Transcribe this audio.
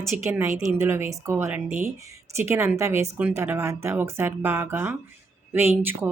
Chicken అయితే ఇందులో వేసుకోవాలండి. చికెన్ అంతా వేసుకున్న తర్వాత ఒకసారి బాగా వేయించుకో.